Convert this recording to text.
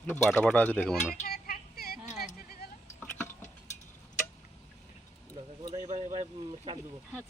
বাটা বাটা আছে দেখে মনে হয়। এবার এবার চাপ দেবো। হ্যাঁ।